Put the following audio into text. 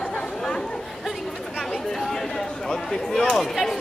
עוד תקני עוד.